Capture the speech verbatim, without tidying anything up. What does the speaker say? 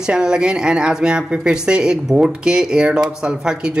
Channel again and आज मैं यहाँ पे फिर से एक बोट के एयरडॉप्स अल्फा की जो।